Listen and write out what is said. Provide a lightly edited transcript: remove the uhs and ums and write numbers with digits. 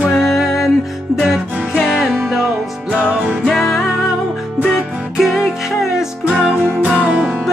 When the candles blow now, the cake has grown.